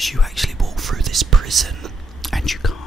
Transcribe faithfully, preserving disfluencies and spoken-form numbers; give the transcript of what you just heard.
You actually walk through this prison and you can't.